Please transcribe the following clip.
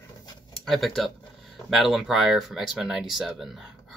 I picked up Madelyne Pryor from X-Men 97.